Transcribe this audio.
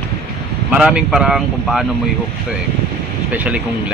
Maraming paraan kung paano mo i-hook to eh. Especially kung